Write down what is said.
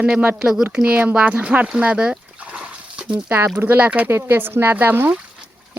మట్టిలో గురికిని ఏం బాధ పడుతున్నది. ఇంకా బుడుగులాకైతే ఎత్తేసుకునేద్దాము.